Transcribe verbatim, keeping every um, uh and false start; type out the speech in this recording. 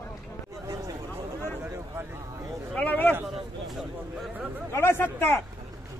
चलो सत्तर।